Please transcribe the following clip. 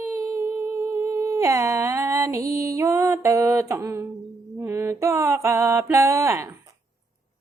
Nim yuav tawm tsoom tuaj qhov plawg.